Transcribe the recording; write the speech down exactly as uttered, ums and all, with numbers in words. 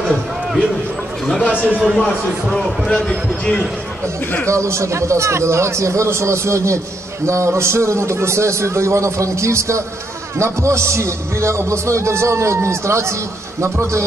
Він надасть інформацію про перебіг подій. Калуша, депутатська делегація вирушила сьогодні на розширену таку сесію до Івано-Франківська. На площі біля обласної державної адміністрації напроти.